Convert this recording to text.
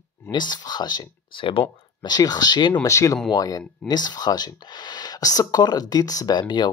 نصف خشن، c'est bon، ماشي الخشين وماشي ال moyen، نصف خشن. السكر ديت 700.